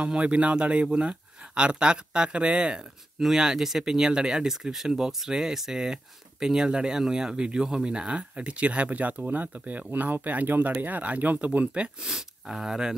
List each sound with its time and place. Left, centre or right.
0.0 s speech: centre